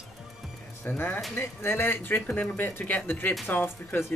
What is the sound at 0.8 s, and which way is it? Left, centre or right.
Speech, left.